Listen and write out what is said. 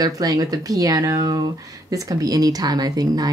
They're playing with the piano. This can be any time, I think, 9.